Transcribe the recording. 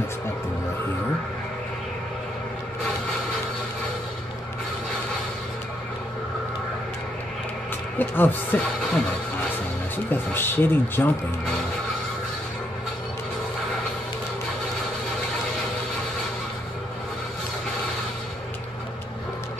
Expecting right here. Get upset. Oh my god, Sandra, she got some shitty jumping, man.